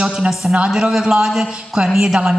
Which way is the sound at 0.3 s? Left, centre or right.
Centre.